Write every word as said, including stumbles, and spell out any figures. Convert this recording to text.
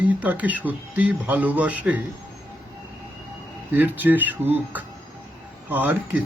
তাকে সত্যিই ভালোবাসে, এর চেয়ে সুখ আর কিছু।